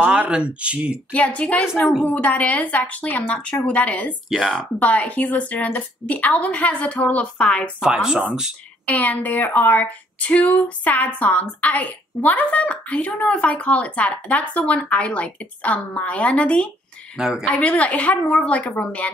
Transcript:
Pa Ranjith. Yeah, do you guys know who that is? Actually, I'm not sure who that is. Yeah. But he's listed in the album has a total of 5 songs. 5 songs. And there are 2 sad songs. One of them, I don't know if I call it sad. That's the one I like. It's Maya Nadi. Okay. I really like it. Had more of like a romantic